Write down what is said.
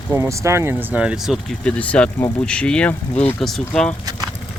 Такому стані, не знаю, відсотків 50, мабуть, ще є. Вилка суха.